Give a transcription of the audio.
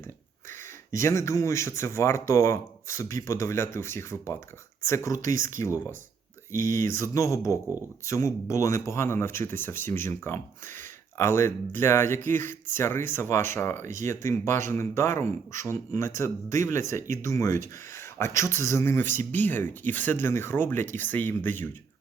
Я не думаю, що це варто в собі подавляти у всіх випадках. Це крутий скіл у вас. І з одного боку, цьому було непогано навчитися всім жінкам. Але для яких ця риса ваша є тим бажаним даром, що на це дивляться і думають, а що це за ними всі бігають і все для них роблять, і все їм дають.